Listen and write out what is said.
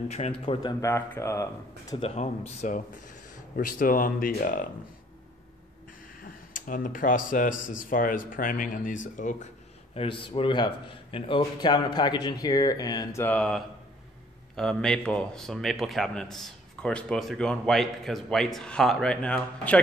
Transport them back to the homes. So we're still on the process as far as priming on these oak. There's, what do we have? An oak cabinet package in here and maple, so maple cabinets. Of course, both are going white because white's hot right now. Check.